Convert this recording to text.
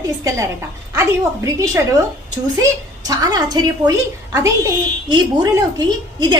తీసుకెళ్లారట. అది ఒక బ్రిటిషరు చూసి చాలా ఆశ్చర్యపోయి, అదేంటి ఈ బూరెలోకి ఇది